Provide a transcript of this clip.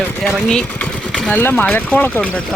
ഇറങ്ങി. നല്ല മഴക്കോളൊക്കെ ഉണ്ട് കേട്ടോ.